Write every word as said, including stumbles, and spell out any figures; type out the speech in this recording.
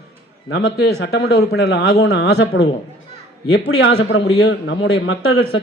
நமக்கு சட்டமன்ற உறுப்பினர்கள் ஆகும்னு ஆசைப்படுவோம். எப்படி ஆசைப்பட முடியும்? நம்முடைய மக்கள்கள்.